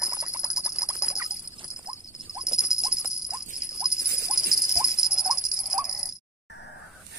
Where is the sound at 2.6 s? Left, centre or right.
Centre.